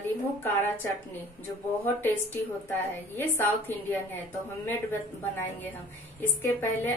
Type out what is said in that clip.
हूँ कारा चटनी, जो बहुत टेस्टी होता है। ये साउथ इंडियन है तो होममेड बनाएंगे हम। इसके पहले।